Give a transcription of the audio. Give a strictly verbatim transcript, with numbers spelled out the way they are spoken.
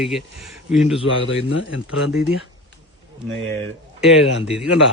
വീണ്ടും സ്വാഗതം. ഇന്ന് എത്രാം തീയതിയാ? ഏഴാം തീയതി. കണ്ടാ.